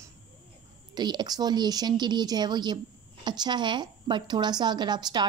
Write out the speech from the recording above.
तो ये एक्सफोलिएशन के लिए जो है वो ये अच्छा है, बट थोड़ा सा अगर आप स्टार्ट